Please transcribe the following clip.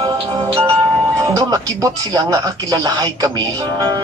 Daw nakibot sila ngaa kilalahay kami.